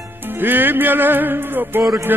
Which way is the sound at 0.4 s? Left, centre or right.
Right.